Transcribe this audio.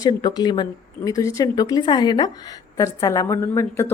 चिंटुकली म्हण, मी तुझी चिंटुकलीच आहे ना. तर चला म्हणून म्हटलं.